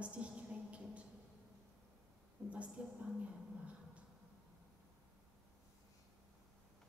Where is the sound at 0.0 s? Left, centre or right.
Right.